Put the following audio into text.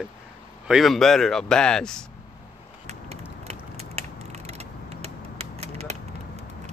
Or even better, a bass.